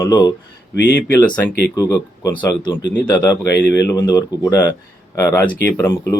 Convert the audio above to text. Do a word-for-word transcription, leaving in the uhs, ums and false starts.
లో విఐపీల సంఖ్య ఎక్కువగా కొనసాగుతూ ఉంటుంది. దాదాపుగా ఐదు వేల మంది వరకు కూడా రాజకీయ ప్రముఖులు.